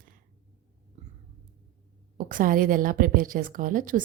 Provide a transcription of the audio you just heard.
ఒకసారి ఇది ఎలా ప్రిపేర్ చేసుకోవాలో చూసి.